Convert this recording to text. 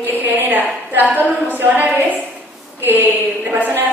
Que genera trastornos emocionales que la persona.